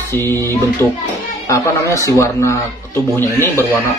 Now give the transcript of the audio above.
Si bentuk apa namanya, si warna tubuhnya ini berwarna